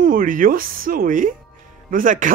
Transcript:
Curioso, ¿eh? Nos acaba